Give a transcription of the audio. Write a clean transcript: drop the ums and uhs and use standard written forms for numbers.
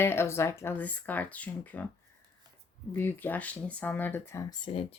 Özellikle Aziz kartı çünkü büyük yaşlı insanları da temsil ediyor.